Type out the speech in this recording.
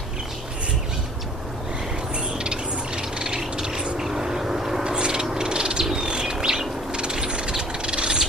(no speech)